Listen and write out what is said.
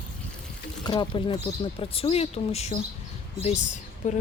Крапельне тут не працює, тому що десь.